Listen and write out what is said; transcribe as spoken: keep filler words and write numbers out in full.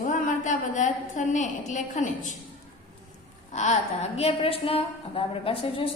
જોવા મળતા પદાર્થને એટલે ખનિજ. આ હતા અગિયાર પ્રશ્ન. હવે આપણે પાસે જોઈશું.